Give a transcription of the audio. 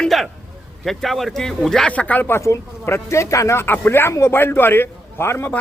मंडळ ह्याच्यावरती उद्या सकाळपासून प्रत्येकानं आपल्या मोबाईलद्वारे फॉर्म.